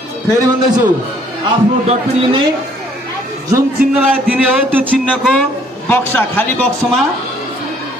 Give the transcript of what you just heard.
फेरि भन्दैछु, आफ्नो डटपेन लिने, जुन चिन्हलाई दिने हो त्यो चिन्हको बक्सा, खाली बक्समा।